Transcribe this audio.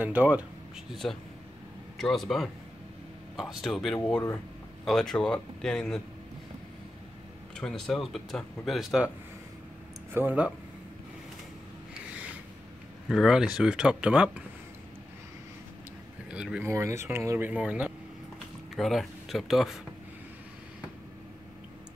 And died. She's dry as a bone. Oh, still a bit of water, electrolyte down in the between the cells, but we better start filling it up. Alrighty, so we've topped them up. Maybe a little bit more in this one, a little bit more in that. Righto, topped off.